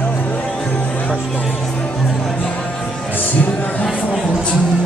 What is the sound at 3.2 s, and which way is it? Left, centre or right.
Music, left.